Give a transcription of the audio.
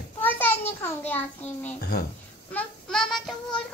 बहुत सारे नहीं खाऊंगी आइसक्रीम में। हाँ। मामा तो वो।